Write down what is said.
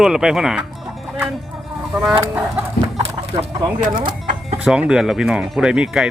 ต้นเราไปหัวหน้า ประมาณ เกือบ2 เดือนแล้วมั้ง 2 เดือนแล้วพี่น้อง ผู้ใดมีไก่